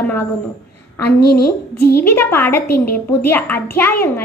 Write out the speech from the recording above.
മാകുന്നു. അങ്ങനെ ജീവിത പാഠത്തിന്റെ പുതിയ അധ്യായങ്ങൾ.